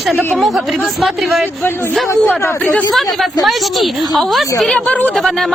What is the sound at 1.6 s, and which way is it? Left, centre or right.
Speech, left.